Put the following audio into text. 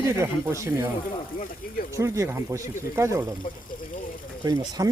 길이를 한번 보시면 줄기가 한번 보십시오. 여기까지 올라옵니다. 거의 뭐 3.